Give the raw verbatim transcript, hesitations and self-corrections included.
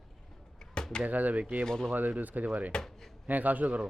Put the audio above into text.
দেখা যাবে কে বোতল ফালায় নুডলস খেতে পারে। হ্যাঁ, খাওয়া শুরু করো।